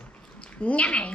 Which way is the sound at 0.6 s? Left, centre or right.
Left.